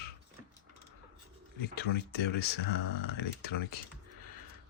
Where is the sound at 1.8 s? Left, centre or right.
Left.